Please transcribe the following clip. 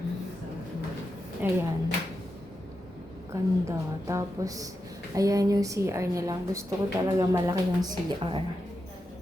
Ayan. Ganda. Tapos, ayan yung CR nila. Gusto ko talaga malaki yung CR.